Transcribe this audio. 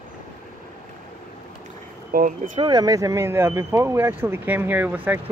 Well, it's really amazing. I mean, before we actually came here, it was actually